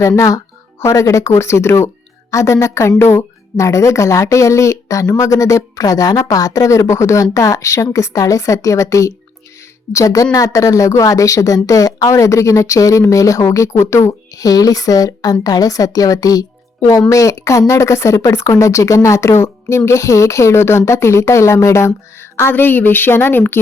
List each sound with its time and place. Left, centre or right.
0.2 s speech: left